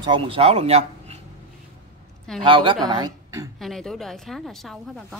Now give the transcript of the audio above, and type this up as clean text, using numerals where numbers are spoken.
Sâu 16 luôn nha. Thao rất là nặng. Hàng này tuổi đời khá là sâu hả bà con.